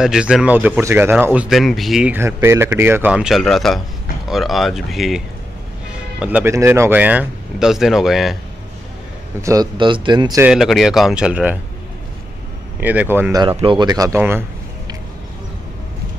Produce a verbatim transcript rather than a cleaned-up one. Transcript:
जिस दिन मैं उदयपुर से गया था ना, उस दिन भी घर पे लकड़ी का काम चल रहा था और आज भी, मतलब इतने दिन हो गए हैं, दस दिन हो गए हैं, तो दस दिन से लकड़ी का काम चल रहा है। ये देखो अंदर, आप लोगों को दिखाता हूँ मैं।